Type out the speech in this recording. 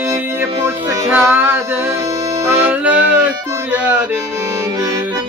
Poți să cadă alături de mine.